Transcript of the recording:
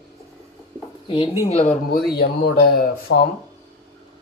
எண்டிங்கில் வரும்போது எம்மோட ஃபார்ம்.